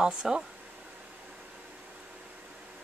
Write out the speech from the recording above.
Also.